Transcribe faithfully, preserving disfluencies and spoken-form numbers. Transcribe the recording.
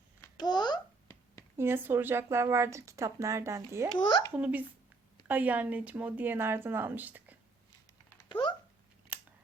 Bu. Yine soracaklar vardır kitap nereden diye. Bu. Bunu biz, ay anneciğim, o D N R'dan almıştık. Bu.